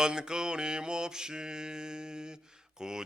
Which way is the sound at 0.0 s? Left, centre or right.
Centre.